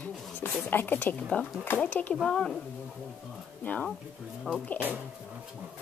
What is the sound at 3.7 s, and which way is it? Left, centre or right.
Speech, left.